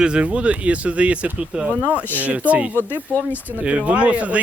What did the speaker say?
Воду і создається тут. Воно щитом води повністю накриває. Воно.